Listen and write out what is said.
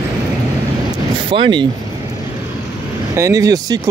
Funny. And if you see